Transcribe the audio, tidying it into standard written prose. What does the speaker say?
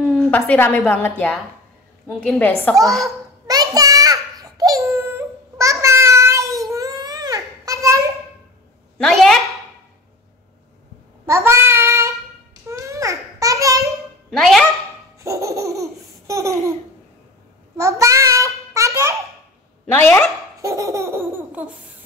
Pasti rame banget ya. Mungkin besok lah. Beda. Ding. Bye bye. Not yet. Bye bye. Bye. Not yet. Bye bye. Not yet.